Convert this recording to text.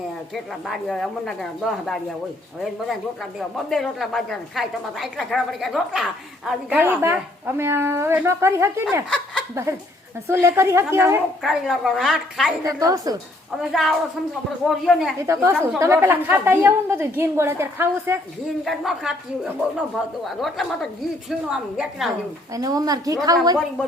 કેટલા દાડિયા હોય, અમરનગર 10 દાડિયા હોય. હવે એને બધા રોટલા દેવા, બબે રોટલા બાજરાના ખાય. તમારે આટલા ઘણા પડી ગયા રોટલા આ કરી બા, અમે હવે ન કરી શકી ને, સુલે કરી શકી હવે. તમે હું કરી લાગો રાત ખાઈ તો કહું છું. હવે તો આવડો સમસો આપણે ગોળ્યો ને. એ તો કહું છું, તમે પેલા ખાતા આવું ને બધું ઘીન ગોળ અત્યારે ખાવું છે. ઘી ને ન ખાતી હોય, બહુ ન ભાવતું. આ રોટલામાં તો ઘી છીણું આમ વેકરા જેવું. અને અમારે ઘી ખાવું હોય. બોરી.